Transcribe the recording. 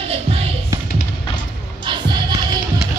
The greatest. I said that in my